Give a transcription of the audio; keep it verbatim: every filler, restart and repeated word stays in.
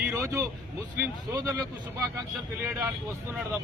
ఈ రోజు ముస్లిం సోదరులకు శుభాకాంక్షలు తెలియడానికి వస్తున్నాడు.